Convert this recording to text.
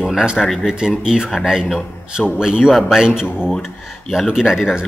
You will now start regretting, if had I known. So when you are buying to hold, you are looking at it as a